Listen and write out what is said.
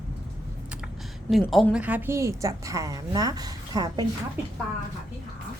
หนึ่งองค์นะคะพี่จะแถมนะ แถมเป็นพระปิดตาค่ะพี่ขา